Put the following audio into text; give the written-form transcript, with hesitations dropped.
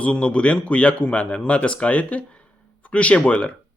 Розумного будинку, як у мене. Натискаєте "Включи бойлер".